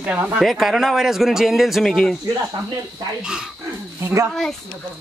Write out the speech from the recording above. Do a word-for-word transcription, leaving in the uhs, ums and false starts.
ఏ corona virus గురించి ఏం తెలుసు మీకు? ఇంకా.